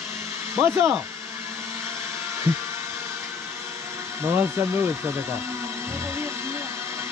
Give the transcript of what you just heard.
Basa. Baba sen ne olsun sadaka.